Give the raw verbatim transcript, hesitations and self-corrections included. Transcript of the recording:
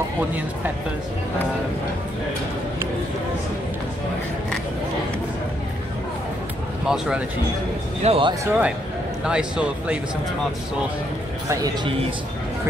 Onions, peppers, um, mozzarella cheese. You know what? It's alright. Nice sort of flavoursome tomato sauce, plenty of cheese.